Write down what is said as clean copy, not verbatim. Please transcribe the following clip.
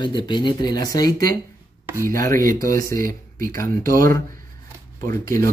Penetre el aceite y largue todo ese picantor, porque lo